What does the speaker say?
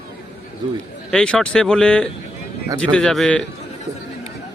এই shot save হলে জিতে যাবে।